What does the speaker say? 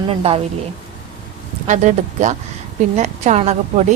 ഉണ്ടാവില്ലേ, അതെടുക്കുക. പിന്നെ ചാണകപ്പൊടി.